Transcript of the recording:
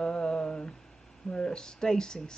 Stacy.